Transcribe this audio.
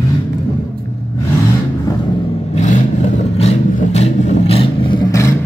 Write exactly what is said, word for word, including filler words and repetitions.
(no speech)